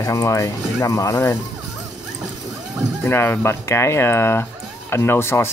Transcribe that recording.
Xong rồi chúng ta mở nó lên, chúng ta bật cái unknown source.